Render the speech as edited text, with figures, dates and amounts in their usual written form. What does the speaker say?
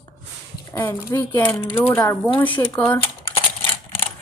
And we can load our Bone Shaker.